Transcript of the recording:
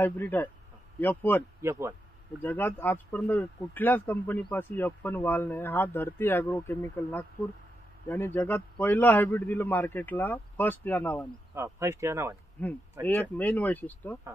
Hybrid आहे F1. F1. जगात आजपर्यंत कुठल्याच कंपनीपाशी F1 वाल नाही. हा धरती ॲग्रो केमिकल नागपूर यांनी जगात पहिलं हायब्रिड दिलं मार्केटला फर्स्ट या नावाने. फर्स्ट या नावाने. हे एक मेन वैशिष्ट्य.